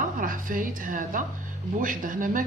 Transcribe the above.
راه فايت هذا بوحده. هنا ما.